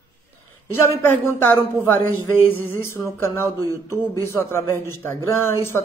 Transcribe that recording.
Já me perguntaram por várias vezes isso no canal do YouTube, isso através do Instagram, isso